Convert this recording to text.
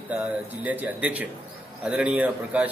जिल्ह्याचे अध्यक्ष आदरणीय प्रकाश.